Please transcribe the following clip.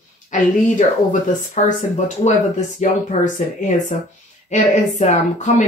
A leader over this person, but whoever this young person is, it is coming.